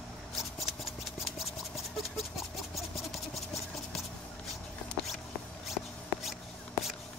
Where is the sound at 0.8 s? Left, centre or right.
Centre.